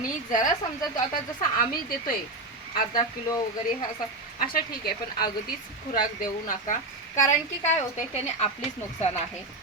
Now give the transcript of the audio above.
आणि जरा समजा आता जसं आम्ही देतोय अर्धा किलो वगैरे असं असं ठीक आहे, पण अगदीच खुराक देऊ नका, कारण की काय होतंय, त्याने आपलीच नुकसान आहे.